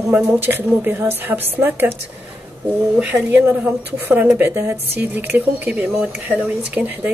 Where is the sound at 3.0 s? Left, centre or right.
Right.